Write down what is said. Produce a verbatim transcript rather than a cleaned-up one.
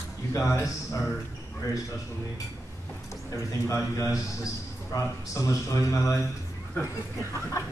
You guys are very special to me. Everything about you guys has just brought so much joy into my life.